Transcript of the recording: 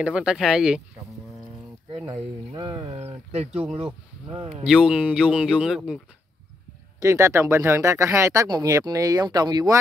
Nó vẫn tấc hai gì? Trồng cái này nó tê chuông luôn, nó vuông vuông vuông. Chứ người ta trồng bình thường người ta có hai tấc một nhịp này, ông trồng gì quá.